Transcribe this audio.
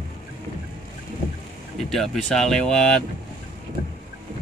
Tidak bisa lewat.